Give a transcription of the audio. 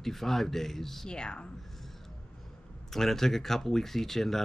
55 days. Yeah. And it took a couple weeks each end on